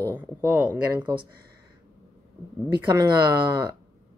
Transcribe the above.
Whoa, getting close. Becoming a